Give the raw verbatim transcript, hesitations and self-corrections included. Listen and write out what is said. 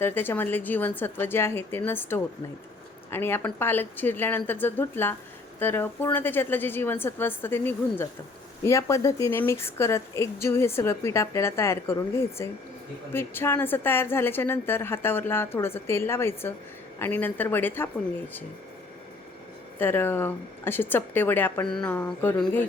तर त्याच्यामधले जीवनसत्व जे आहे ते नष्ट होत नाहीत. आणि आपण पालक चिरल्यानंतर जर धुतला तर पूर्ण त्याच्यातलं जे जीवनसत्व असतं ते निघून जातं. या पद्धतीने मिक्स करत एकजीव हे सगळं पीठ आपल्याला तयार करून घ्यायचं आहे. पीठ छान असं तयार झाल्याच्या नंतर हातावरला थोडंसं तेल लावायचं आणि नंतर वडे थापून घ्यायचे. तर असे चपटे वडे आपण करून घ्यायचे.